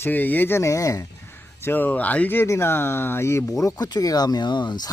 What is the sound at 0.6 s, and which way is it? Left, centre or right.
Speech, left.